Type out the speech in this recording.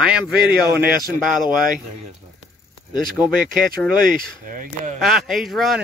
I am videoing this, and by the way, this is going to be a catch and release. There he goes. He's running.